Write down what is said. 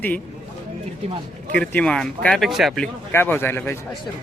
ती कीर्तिमान. कीर्तिमान. काय अपेक्षा आपली? काय भाव जायला पाहिजे?